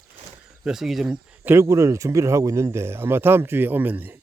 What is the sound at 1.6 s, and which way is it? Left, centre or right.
Speech, right.